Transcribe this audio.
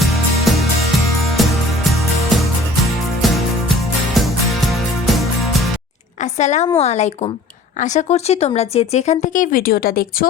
আসসালামু আলাইকুম। আশা করছি তোমরা যে যেখান থেকে ভিডিওটা দেখছো।